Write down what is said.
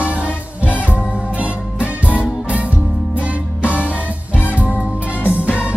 (no speech)